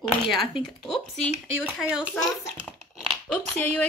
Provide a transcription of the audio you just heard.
Oh yeah, I think, oopsie, are you okay, Elsa? Yes. Oopsie, are you